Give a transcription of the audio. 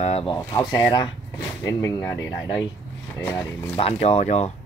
Vỏ tháo xe ra nên mình để lại đây để mình bán cho.